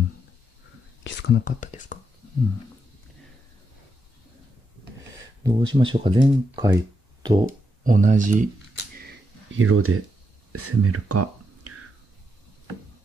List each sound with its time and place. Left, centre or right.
1.0 s speech: left
5.4 s speech: centre
8.9 s a sound: right
10.5 s speech: right